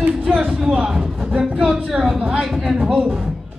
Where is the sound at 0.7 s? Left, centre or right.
Centre.